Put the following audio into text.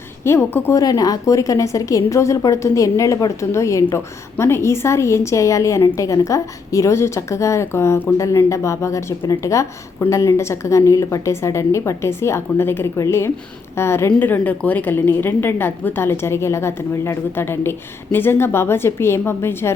ఏ ఒక్క ఆ కోరిక అనేసరికి ఎన్ని రోజులు పడుతుంది, ఎన్నేళ్ళు పడుతుందో ఏంటో. మనం ఈసారి ఏం చేయాలి అని అంటే కనుక ఈరోజు చక్కగా కుండల నిండా బాబాగారు చెప్పినట్టుగా కుండల నిండా చక్కగా నీళ్లు పట్టేశాడండి. పట్టేసి ఆ కుండ దగ్గరికి వెళ్ళి రెండు రెండు కోరికలని రెండు రెండు అద్భుతాలు జరిగేలాగా అతను వెళ్ళి అడుగుతాడండి. నిజంగా బాబా చెప్పి ఏం పంపించారు?